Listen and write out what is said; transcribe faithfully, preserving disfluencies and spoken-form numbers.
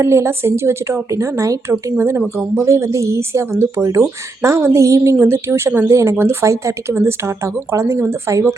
எல்லாம் செஞ்சு வச்சுட்டோம் அப்படின்னா நைட் ரொட்டீன் வந்து நமக்கு ரொம்பவே வந்து ஈஸியாக வந்து போயிடும். நான் வந்து ஈவினிங் வந்து டியூஷன் வந்து எனக்கு வந்து ஃபைவ் தேர்ட்டிக்கு வந்து ஸ்டார்ட் ஆகும். குழந்தைங்க வந்து ஃபைவ் ஓ.